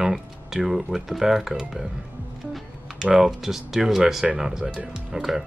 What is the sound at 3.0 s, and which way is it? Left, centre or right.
Speech, centre.